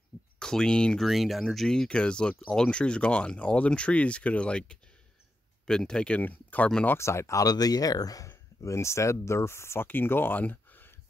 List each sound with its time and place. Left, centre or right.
0.4 s speech: centre
1.0 s speech: centre; by 6.7 s left
7.0 s speech: left
8.3 s speech: left